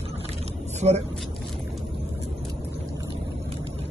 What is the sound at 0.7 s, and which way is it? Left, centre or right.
Speech, right.